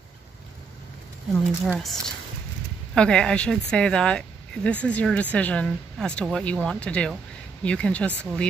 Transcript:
And leave the rest. Okay, I should say that this is your decision as to what you want to do. You can just leave.